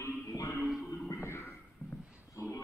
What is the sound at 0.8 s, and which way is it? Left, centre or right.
Music, left.